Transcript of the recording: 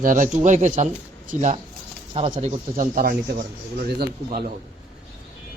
যারা একটু উড়াইতে চান, চিলা ছাড়াছাড়ি করতে চান, তারা নিতে পারেন। এগুলোর রেজাল্ট খুব ভালো হবে।